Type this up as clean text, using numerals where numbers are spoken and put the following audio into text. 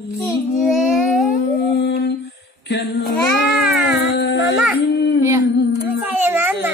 Mama. Iya. Saya mama.